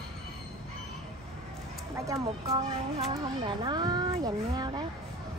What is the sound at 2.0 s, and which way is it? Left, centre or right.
Speech, centre.